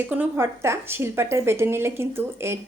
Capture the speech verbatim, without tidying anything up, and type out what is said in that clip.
যে কোনো ভর্তা শিলপাটায় বেটে নিলে কিন্তু এর